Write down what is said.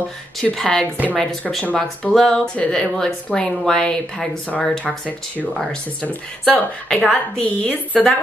To PEGs in my description box below. It will explain why PEGs are toxic to our systems. So I got these. So that